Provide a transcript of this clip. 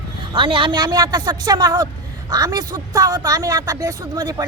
आणि आम्ही आता सक्षम आहोत, आम्ही सुद्धा आहोत. आम्ही आता बेसूदमध्ये पडलो.